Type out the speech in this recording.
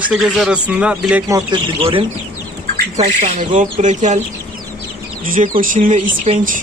İşte göz arasında Black Mottled Ligorin, birkaç tane Gold Brakel, Cüce Koşin ve İspenç.